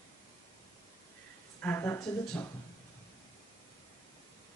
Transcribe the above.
Just add that to the top.